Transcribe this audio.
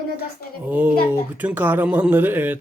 Oo, bütün kahramanları evet.